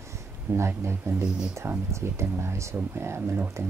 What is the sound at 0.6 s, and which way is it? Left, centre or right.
Speech, right.